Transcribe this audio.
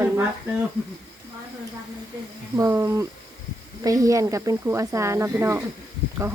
บ่ไปเฮียนก็เป็นครูอาสาเนาะพี่น้องก็